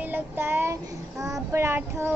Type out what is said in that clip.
लगता है पराठा।